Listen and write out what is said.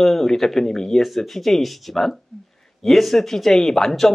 우리 대표님이 ESTJ이시지만 ESTJ 만점.